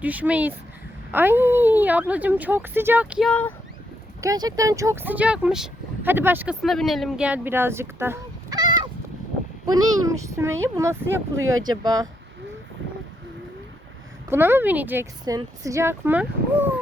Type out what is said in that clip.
Düşmeyiz. Ay ablacığım çok sıcak ya. Gerçekten çok sıcakmış. Hadi başkasına binelim gel birazcık da. Bu neymiş Sümeyye? Bu nasıl yapılıyor acaba? Buna mı bineceksin? Sıcak mı?